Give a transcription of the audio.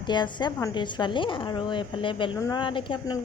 আছে ভণ্টিৰ ছোৱালী। আৰু এইফালে বেলুনৰ দেখি আপোনালোকে।